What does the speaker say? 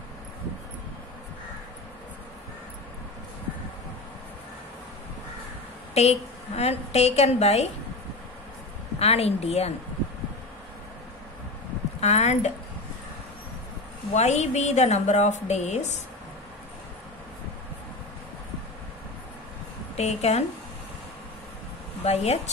Taken by an Indian, and Y be the number of days taken by a